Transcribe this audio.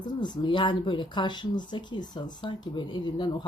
Anladınız mı? Yani böyle karşınızdaki insan sanki böyle elinden o